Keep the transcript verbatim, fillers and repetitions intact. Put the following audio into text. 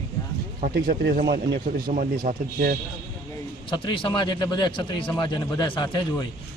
ખાટી ક્ષત્રિય સમાજ અન્ય ક્ષત્રિય સમાજની સાથે જ છે. ક્ષત્રિય સમાજ એટલે બધા ક્ષત્રિય સમાજ અને બધા સાથે જ હોય.